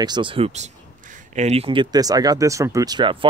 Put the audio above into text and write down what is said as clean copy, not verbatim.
Makes those hoops. And you can get this. I got this from Bootstrap.